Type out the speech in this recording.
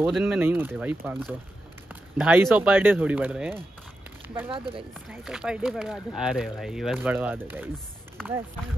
2 दिन में नहीं होते भाई 500, 250 पर डे थोड़ी बढ़ रहे हैं। बढ़वा दो guys, 250 per day बढ़वा दो। अरे भाई बस बढ़वा दो गाइस। बस।